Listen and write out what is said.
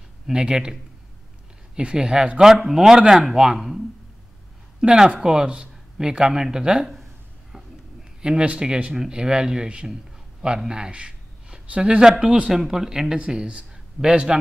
Negative. If he has got more than 1, then of course we come into the investigation and evaluation for NASH. So, these are two simple indices based on